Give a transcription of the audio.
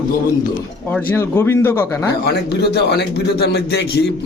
Govinda. Original Govinda কাকা না? অনেক ভিডিওতে আমি দেখি।